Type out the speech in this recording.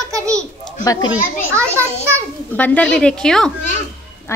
बकरी। बकरी और बंदर भी देखे हो?